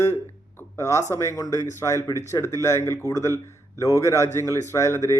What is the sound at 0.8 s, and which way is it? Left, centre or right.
Speech, left.